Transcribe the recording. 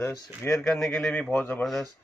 Wear करने के लिए भी बहुत ज़बरदस्त।